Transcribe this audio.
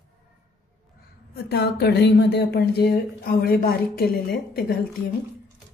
आता कढईमध्ये आपण जे आवळे बारीक केलेले आहेत ते घालते मी.